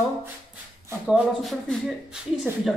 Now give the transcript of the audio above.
A toda la superficie y cepillar.